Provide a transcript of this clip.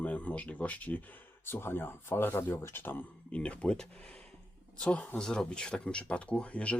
Możliwości słuchania fal radiowych czy tam innych płyt. Co zrobić w takim przypadku, jeżeli